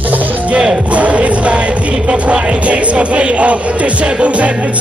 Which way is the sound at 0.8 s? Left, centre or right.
Right.